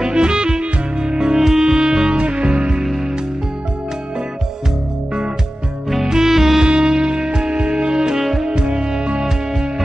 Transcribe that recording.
(no speech)